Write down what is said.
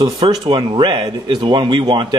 So the first one, red, is the one we want to